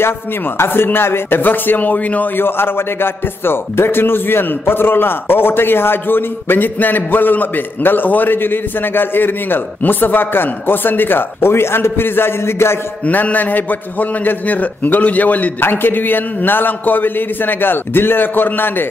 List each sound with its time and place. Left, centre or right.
0.6 s speech: left
2.4 s speech: left
13.0 s a man's voice: left